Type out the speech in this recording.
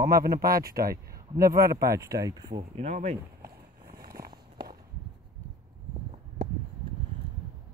I'm having a badge day. I've never had a badge day before, you know what I mean?